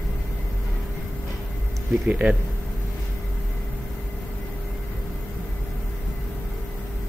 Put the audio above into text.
We create.